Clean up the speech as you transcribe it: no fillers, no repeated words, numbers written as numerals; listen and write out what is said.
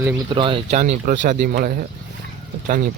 મિત્રો, અહીં ચાની પ્રસાદી મળે છે. ચાની.